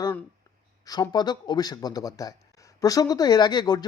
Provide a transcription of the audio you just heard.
সম্পাদক অভিষেক বন্দ্যোপাধ্যায়। প্রসঙ্গত, এর আগে গর্জে।